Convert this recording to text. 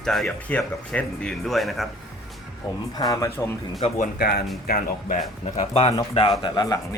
จะเปรียบเทียบกับเคสอื่นๆด้วยนะครับ ผมพามาชมถึงกระบวนการการออกแบบนะครับ บ้านน็อกดาวน์แต่ละหลัง